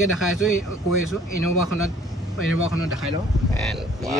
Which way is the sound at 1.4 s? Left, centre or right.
Left.